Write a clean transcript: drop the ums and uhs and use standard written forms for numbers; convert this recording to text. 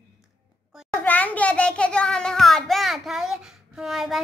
Friend ये देखे जो हमें हाथ बनाना था, ये हमारे पास।